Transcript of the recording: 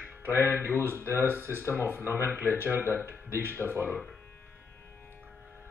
Try and use the system of nomenclature that Dikshita followed.